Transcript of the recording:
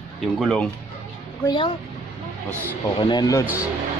Yung gulong. Gulong. Mas okay na yan, Lods.